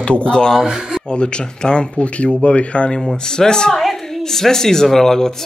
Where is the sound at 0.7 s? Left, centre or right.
Centre.